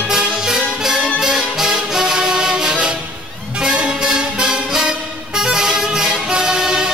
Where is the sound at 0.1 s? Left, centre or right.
Centre.